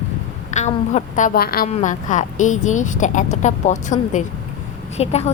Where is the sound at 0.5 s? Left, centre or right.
Left.